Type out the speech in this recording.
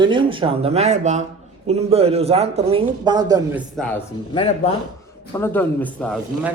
Dönüyor mu şu anda? Merhaba. Bunun böyle o zaman bana dönmesi lazım. Merhaba. Bana dönmesi lazım. Merhaba.